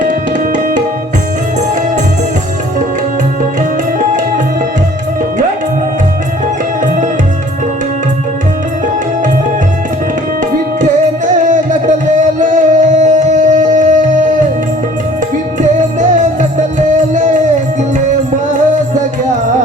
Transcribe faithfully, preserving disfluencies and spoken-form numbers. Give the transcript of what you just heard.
विद्येने नटलेले, विद्येने नटलेले दिले मज.